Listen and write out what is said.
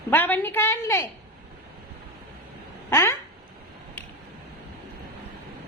बाबांनी काय आणलंय? हा?